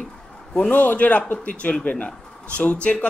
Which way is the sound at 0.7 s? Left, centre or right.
Left.